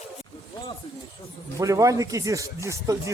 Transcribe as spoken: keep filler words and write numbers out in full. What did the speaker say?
Вболівальники зі, зі, зі.